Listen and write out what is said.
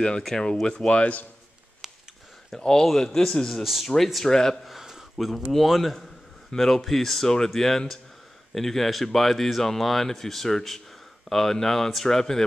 On the camera width-wise. And all that this is is a straight strap with one metal piece sewn at the end. And you can actually buy these online if you search nylon strapping. They